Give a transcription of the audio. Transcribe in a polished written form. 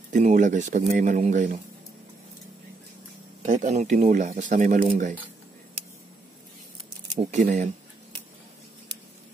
Tinula guys, pag may malunggay, no. Kahit anong tinula, basta may malunggay, okay na yan.